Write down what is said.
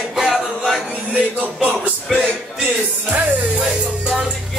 Gotta like me, nigga, but respect this. Hey. Wake up early.